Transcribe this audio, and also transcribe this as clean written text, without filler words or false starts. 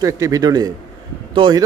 একটি ভিডিও নিয়ে। তো হিরো।